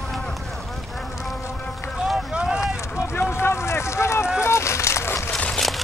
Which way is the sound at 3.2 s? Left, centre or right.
Left.